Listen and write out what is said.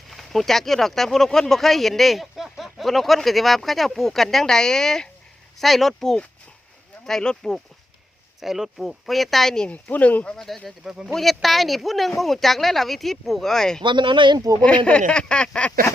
หูจักอยู่ดอกแต่ผู้ลางคนบ่เคยเห็นเด้ ผู้ลางคนก็สิว่าเขาเจ้าปลูกกันจังใด ใส่รถปลูก ใส่รถปลูก ใส่รถปลูกพ่อใหญ่ตายนี่ผู้หนึ่ง ผู้ใหญ่ตายนี่ผู้หนึ่งบ่หูจักเลยล่ะวิธีปลูกอ้อย ว่ามันเอาในเห็นปลูกบ่แม่นตัวนี้